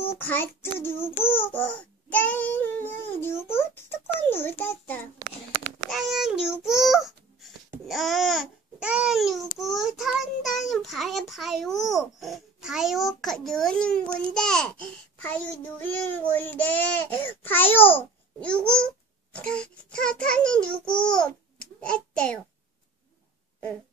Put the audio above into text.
가수 누구, 딸은 누구, 뚜껑 누구 땄어요. 딸은 누구, 딸은 누구, 탄단이 봐요, 노는 건데, 봐요, 노는 건데, 봐요, 누구, 사탄이 누구, 뺐대요. 응.